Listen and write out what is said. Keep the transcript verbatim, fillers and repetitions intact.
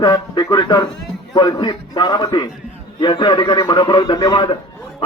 Decorator Palshi Baramati यांच्या या ठिकाणी मनपूर्वक धन्यवाद.